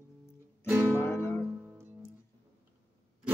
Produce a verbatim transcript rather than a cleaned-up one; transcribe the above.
A minor.